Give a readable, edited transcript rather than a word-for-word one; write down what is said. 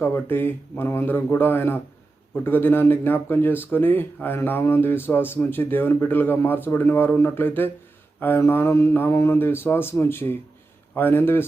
కాబట్టి మనం అందరం కూడా ఆయన పుట్టుక దినాన్ని జ్ఞాపకం చేసుకొని ఆయన నామనందు విశ్వాసం ఉంచి దేవుని బిడ్డలుగా మార్చబడిన వారు ఉన్నట్లయితే ఆయన నామమునందు విశ్వాసం ఉంచి ఆయన ఎందు.